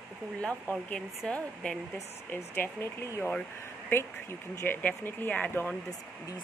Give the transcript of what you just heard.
Who love organza, then this is definitely your pick. You can definitely add on these.